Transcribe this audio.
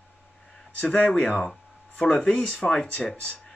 So there we are. Follow these 5 tips.